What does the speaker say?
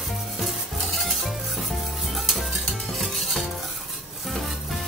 (no speech)